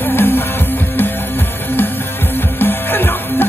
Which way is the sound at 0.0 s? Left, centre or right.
Left.